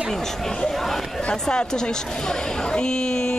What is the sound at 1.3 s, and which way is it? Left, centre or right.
Speech, centre.